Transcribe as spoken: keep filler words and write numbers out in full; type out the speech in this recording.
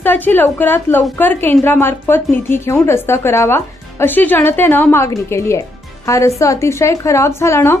रस्त्याची लवकरात लवकर केंद्रामार्फत निधी घेऊन रस्ता करावा अशी जनतेनं मागणी केली आहे. हा रस्ता अतिशय खराब झाल्यानं.